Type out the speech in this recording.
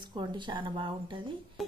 చేసుకోండి, చాలా బాగుంటుంది.